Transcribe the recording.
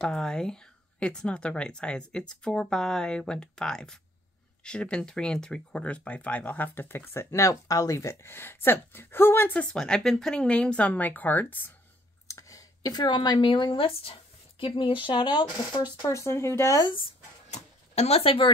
by, it's not the right size. It's 4 by 1 5. Should have been 3 3/4 by 5. I'll have to fix it. No, I'll leave it. So who wants this one? I've been putting names on my cards. If you're on my mailing list, give me a shout out. The first person who does, unless I've already